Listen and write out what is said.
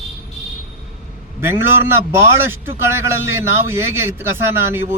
ಬೆಂಗಳೂರಿನ ಭಾಳಷ್ಟು ಕಡೆಗಳಲ್ಲಿ ನಾವು ಹೇಗೆ ಕಸನ ನೀವು.